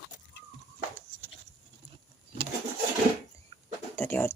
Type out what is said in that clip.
แต่เดี๋ยว